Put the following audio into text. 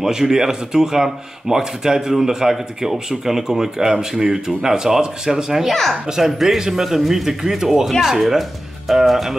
Als jullie ergens naartoe gaan om activiteiten te doen, dan ga ik het een keer opzoeken en dan kom ik misschien naar jullie toe. Nou, het zou hartstikke gezellig zijn. Ja. We zijn bezig met een meet and greet te organiseren. En we